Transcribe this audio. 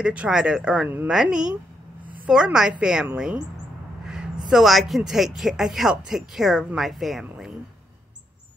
To try to earn money for my family so I can help take care of my family.